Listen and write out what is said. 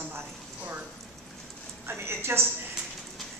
Somebody, or, I mean, it just,